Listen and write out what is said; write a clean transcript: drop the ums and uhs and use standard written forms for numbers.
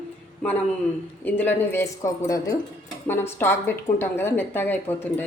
మనం ఇందులోనే వేసుకోకూడదు. మనం స్టాక్ పెట్టుకుంటాం కదా, మెత్తగా అయిపోతుండే.